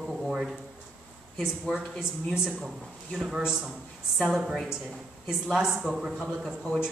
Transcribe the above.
Award. His work is musical, universal, celebrated. His last book, Republic of Poetry,